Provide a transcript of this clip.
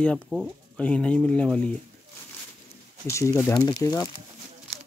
आपको कहीं नहीं मिलने वाली है, इस चीज़ का ध्यान रखिएगा आप।